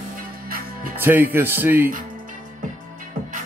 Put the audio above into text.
Take a seat.